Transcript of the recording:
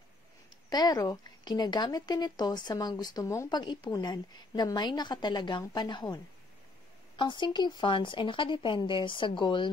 Pero, ginagamit din ito sa mga gusto mong pag-ipunan na may nakatalagang panahon. Ang sinking funds ay nakadepende sa goal.